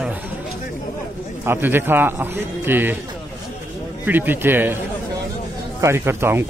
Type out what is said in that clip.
आपने देखा कि पीडीपी के कार्यकर्ताओं।